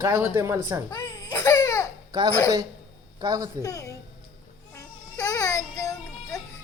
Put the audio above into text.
काय होतंय मला सांग, काय होतंय, काय होतंय?